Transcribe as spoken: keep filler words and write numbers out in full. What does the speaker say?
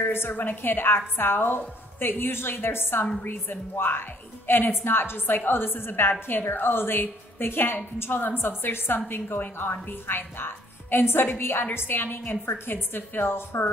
Or when a kid acts out, that usually there's some reason why. And it's not just like, oh, this is a bad kid, or oh, they, they can't control themselves. There's something going on behind that. And so to be understanding and for kids to feel heard.